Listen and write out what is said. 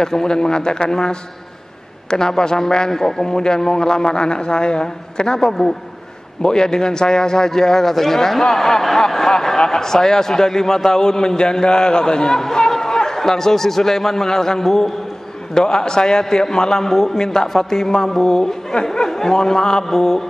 Kemudian mengatakan, "Mas, kenapa sampean kok kemudian mau ngelamar anak saya?" "Kenapa, Bu?" "Mbok ya dengan saya saja," katanya kan. "Saya sudah 5 tahun menjanda," katanya. Langsung si Sulaiman mengatakan, "Bu, doa saya tiap malam, Bu, minta Fatimah, Bu. Mohon maaf, Bu.